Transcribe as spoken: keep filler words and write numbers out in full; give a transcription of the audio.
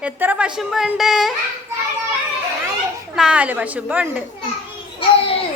എത്ര പശുമ്പുണ്ട്? നാല് പശുമ്പുണ്ട്.